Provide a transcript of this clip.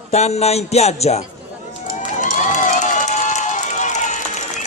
Tanna in Piaggia.